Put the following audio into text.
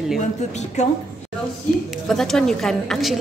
Ou un peu piquant. For that one, you can actually